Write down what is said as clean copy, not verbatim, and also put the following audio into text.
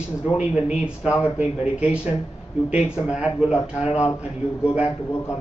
Don't even need stronger pain medication. You take some Advil or Tylenol and you go back to work on